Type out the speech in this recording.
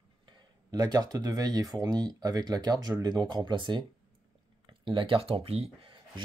La carte de veille est fournie avec la carte, je l'ai donc remplacée. La carte ampli.